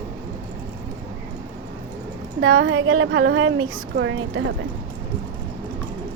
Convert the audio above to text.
দেওয়া হয়ে গেলে ভালোভাবে মিক্স করে নিতে হবে।